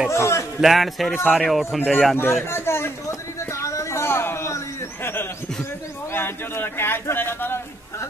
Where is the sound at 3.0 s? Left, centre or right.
Left.